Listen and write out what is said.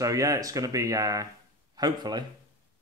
So yeah, it's going to be, hopefully,